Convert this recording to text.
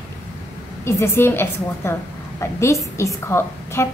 It's the same as water, but this is called